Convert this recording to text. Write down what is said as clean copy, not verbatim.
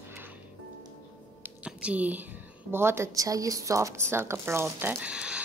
जी, बहुत अच्छा ये सॉफ्ट सा कपड़ा होता है।